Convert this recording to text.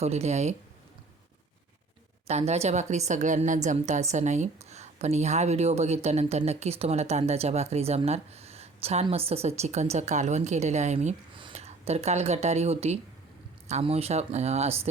दाखवलेली आहे. तांदळाच्या भाकरी सगळ्यांनाच जमतं असं नाही, पण ह्या व्हिडिओ बघितल्यानंतर नक्कीच तुम्हाला तांदळाच्या भाकरी जमणार. छान मस्त असं चिकनचं कालवण केलेलं आहे मी. तर काल गटारी होती, अमावस्या असते.